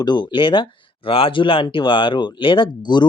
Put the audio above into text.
లేదా రాజు లాంటి వారు లేదా గురువు.